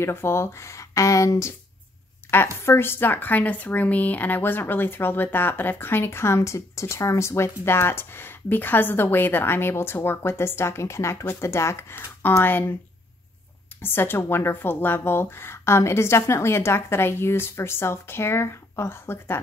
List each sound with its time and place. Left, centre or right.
0.0 s speech: left
2.3 s speech: left
13.7 s speech: left